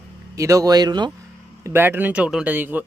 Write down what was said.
ఇదొక వైరును బ్యాటరీ నుంచి ఒకటి ఉంటుంది.